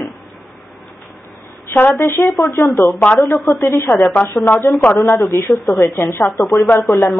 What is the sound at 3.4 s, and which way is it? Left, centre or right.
Speech, left.